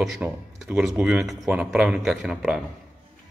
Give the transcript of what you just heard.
Точно, като го разглобиме какво е направено и как е направено.